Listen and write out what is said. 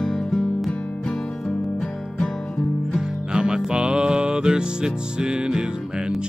Now my father sits in his mansion.